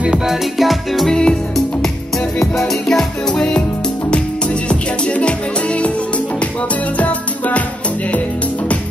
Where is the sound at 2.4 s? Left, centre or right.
Centre; by 5.9 s left.